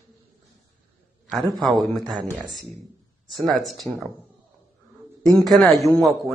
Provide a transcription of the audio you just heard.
A rufa wa mutane asiri, suna cikin abu. In kana yunwa ko.